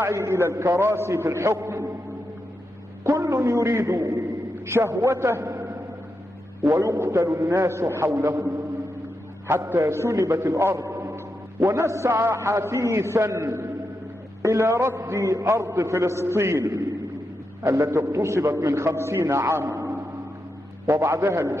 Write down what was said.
إلى الكراسي في الحكم، كل يريد شهوته ويقتل الناس حوله حتى سلبت الأرض. ونسعى حثيثا إلى رد أرض فلسطين التي اغتصبت من 50 عاما، وبعدها.